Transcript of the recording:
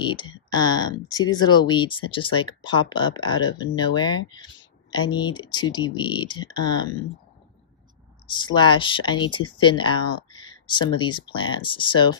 See these little weeds that just like pop up out of nowhere? I need to deweed. Slash, I need to thin out some of these plants. So